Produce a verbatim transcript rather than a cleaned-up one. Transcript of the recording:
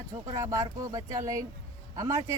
છોકરા, બાળકો, બચ્ચા લઈને અમારે.